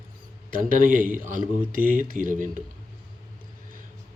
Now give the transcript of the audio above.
தண்டனையை அனுபவித்தே தீர வேண்டும்.